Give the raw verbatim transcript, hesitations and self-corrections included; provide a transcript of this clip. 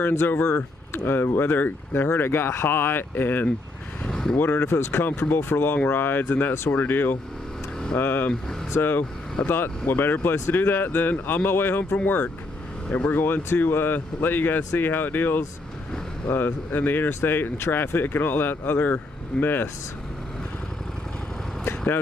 Over uh, whether they heard it got hot and wondering if it was comfortable for long rides and that sort of deal. Um, so I thought, what better place to do that than on my way home from work. And we're going to uh, let you guys see how it deals uh, in the interstate and traffic and all that other mess. Now,